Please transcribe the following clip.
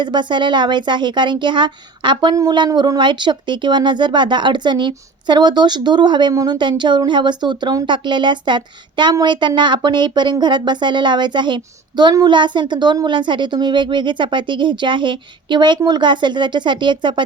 बसायला लावायचं आहे, कारण की हा आपण मुलांवरून वाईट शक्ती किंवा नजरबाधा, अडचणी, सर्व दोष दूर व्हावे म्हणून त्यांच्यावरून ह्या वस्तू उतरवून टाकलेल्या असतात. त्यामुळे त्यांना आपण येईपर्यंत घरात बसायला लावायचं आहे. दोन मुलं असेल तर दोन मुलांसाठी तुम्ही वेगवेगळी चपाती घ्यायची आहे किंवा एक मुलगा असेल तर त्याच्यासाठी एक चपाती.